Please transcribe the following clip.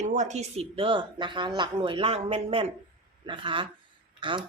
งวดที่ 10 เด้อนะคะ หลักหน่วยล่างแม่นๆ นะคะ เอา